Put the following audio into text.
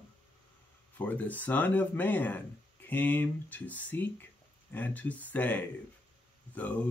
For the Son of Man came to seek and to save those.